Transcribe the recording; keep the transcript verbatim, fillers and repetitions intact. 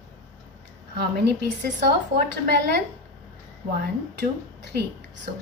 How many pieces of watermelon? One, two, three. So